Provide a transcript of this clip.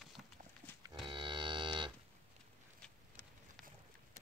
(no speech)